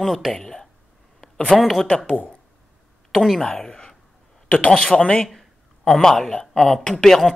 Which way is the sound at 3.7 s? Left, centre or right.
Left.